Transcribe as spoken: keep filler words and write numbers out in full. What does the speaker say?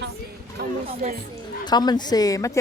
เขามันเซมาเที่ยว.